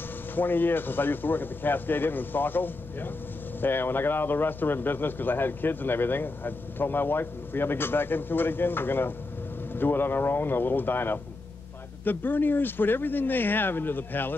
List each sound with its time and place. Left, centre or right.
0.4 s a man's voice: left